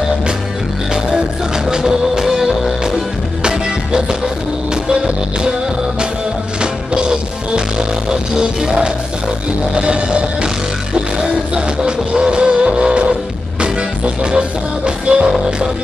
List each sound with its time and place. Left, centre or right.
1.7 s music: centre
6.6 s music: right